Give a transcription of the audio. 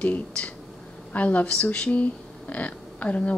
Date. I love sushi. I don't know.